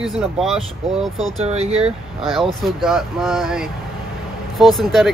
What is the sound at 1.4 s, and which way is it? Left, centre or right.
Speech, right.